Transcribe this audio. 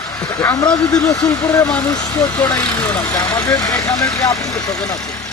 আমরা যদি রসুলপুরের মানুষ 14টা ইউনিয়ন আছে, আমাদের যেখানে যে আত্মীয় স্বজন আছে।